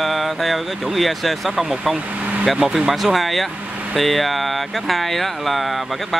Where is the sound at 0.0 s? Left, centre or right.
Centre.